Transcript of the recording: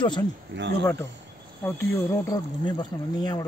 छ नि यो बाटो। अब त्यो रोड रोड घुमिबस्नुभन्दा यहाँबाट।